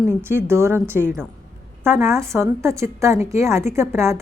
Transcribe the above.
నుంచి దూరం చేయడం. తన సొంత చిత్తానికి అధిక